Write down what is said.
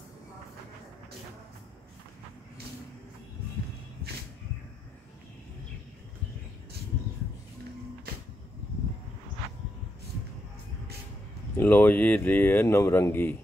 लो जी, ये है नवरंगी।